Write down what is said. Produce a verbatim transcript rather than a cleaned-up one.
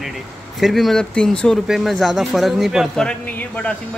है। फिर भी मतलब तीन सौ रुपये में ज़्यादा फ़र्क नहीं पड़ता। फर्क नहीं है, बट आसिम।